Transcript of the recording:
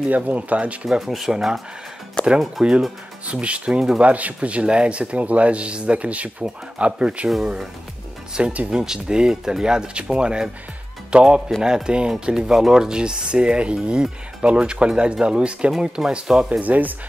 À vontade que vai funcionar tranquilo, substituindo vários tipos de LED. Você tem uns LEDs daquele tipo Aputure 120D, tá ligado? Que tipo, mano, é top, né? Tem aquele valor de CRI, valor de qualidade da luz, que é muito mais top às vezes.